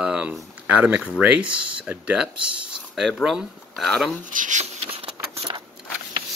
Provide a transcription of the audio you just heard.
Atomic Race, Adepts, Abram, Adam.